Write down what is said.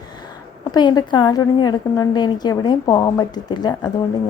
അപ്പോൾ എന്റെ കാലൊടിഞ്ഞ് കിടക്കുന്നതുകൊണ്ട് എനിക്ക് എവിടെയും പോകാൻ പറ്റത്തില്ല. അതുകൊണ്ട്.